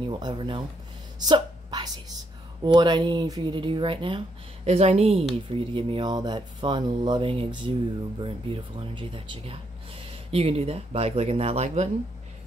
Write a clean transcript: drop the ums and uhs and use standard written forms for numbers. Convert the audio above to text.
You will ever know. So, Pisces, what I need for you to do right now is I need for you to give me all that fun, loving, exuberant, beautiful energy that you got. You can do that by clicking that like button.